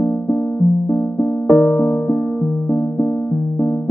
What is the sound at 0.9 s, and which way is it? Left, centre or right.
Keyboard, left.